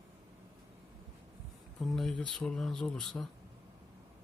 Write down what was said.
Bununla ilgili sorularınız olursa.